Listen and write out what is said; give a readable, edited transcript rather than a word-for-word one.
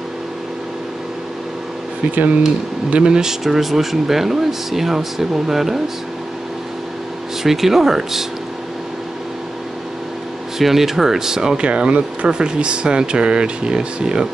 If we can diminish the resolution bandwidth, see how stable that is. 3 kilohertz. 300 hertz. Okay, I'm not perfectly centered here. See, oh,